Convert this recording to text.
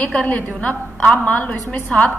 ये कर लेते हो ना, आप मान लो इसमें 7।